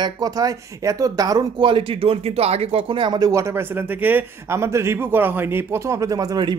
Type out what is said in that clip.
এক কথায় এত দারুণ কোয়ালিটির ড্রোন কিন্তু আগে কখনোই আমাদের ওয়াটার চ্যানেল থেকে আমাদের রিভিউ করা হয়নি। এই প্রথম আপনাদের মাঝে আমরা রিভিউ।